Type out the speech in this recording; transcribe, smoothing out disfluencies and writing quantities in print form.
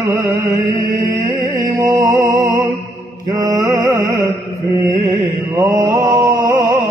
Ελεήμων και.